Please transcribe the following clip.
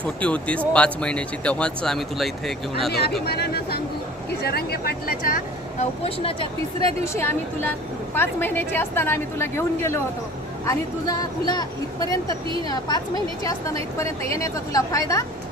छोटी होतीस, 5 महिन्याची, तेव्हाच आम्ही तुला इथे घेऊन आम्ही आलो होतो. अभिमानानं सांगू की जरांगे पाटलाच्या उपोषणाच्या तिसऱ्या दिवशी आम्ही तुला 5 महिन्याची असताना आम्ही तुला घेऊन गेलो होतो आणि तुला इथपर्यंत 5 महिन्याची असताना इथपर्यंत येण्याचा तुला फायदा.